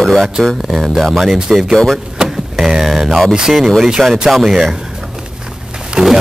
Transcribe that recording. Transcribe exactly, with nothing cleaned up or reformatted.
Director, and uh, my name's Dave Gilbert, and I'll be seeing you. What are you trying to tell me here? Do we have